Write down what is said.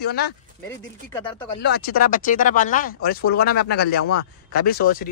हो ना, मेरी दिल की कदर तो कर लो, अच्छी तरह बच्चे की तरह पालना है। और इस फूल को ना मैं अपने घर ले आऊंगा। कभी सोच रही।